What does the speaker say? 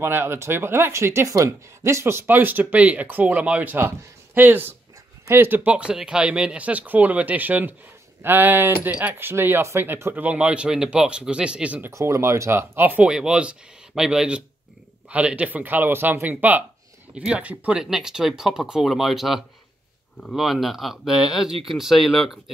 One out of the two, but they're actually different. This was supposed to be a crawler motor. Here's the box that it came in. It says Crawler Edition, and it actually, I think they put the wrong motor in the box because this isn't the crawler motor. I thought it was. Maybe they just had it a different colour or something. But if you actually put it next to a proper crawler motor, line that up there. As you can see, look,